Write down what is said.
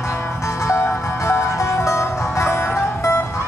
(no speech)